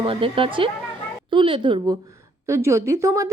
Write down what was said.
তোমাদের কাছে তুলে ধরবো। তো যদি তোমাদের